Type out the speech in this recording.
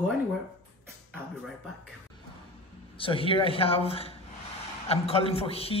Go anywhere, I'll be right back. So here I have, I'm calling for he.